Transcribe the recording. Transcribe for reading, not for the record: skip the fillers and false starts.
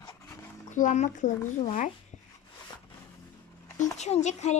Kullanma kılavuzu var. İlk önce kalem.